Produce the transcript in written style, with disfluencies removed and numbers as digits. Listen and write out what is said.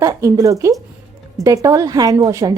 ఇందులోకి Dettol hand wash అండి.